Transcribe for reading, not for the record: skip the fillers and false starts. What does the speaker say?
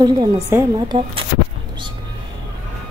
Vile anasema hata.